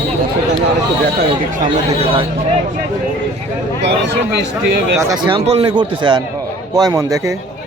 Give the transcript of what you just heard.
দর্শক, আমি আরেকটু দেখাই, ওদিক সামনের দিকে যাই। কাকা, স্যাম্পল নিয়ে ঘুরতেছেন, কয় মন দেখে?